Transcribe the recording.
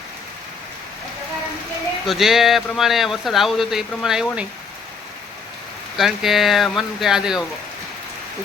તો જે પ્રમાણે વરસાદ આવવો જોઈએ તો એ પ્રમાણે આવ્યો નહીં, કારણ કે મન કે આજે.